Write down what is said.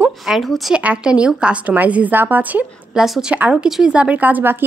And হচ্ছে একটা new customise হিজাব আছে, প্লাস হচ্ছে আরও কিছু হিজাবের কাজ বাকি।